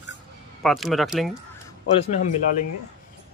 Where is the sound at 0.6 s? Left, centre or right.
Centre.